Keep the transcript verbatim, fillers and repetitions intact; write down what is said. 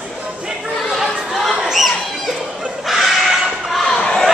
Kick her in the abdomen!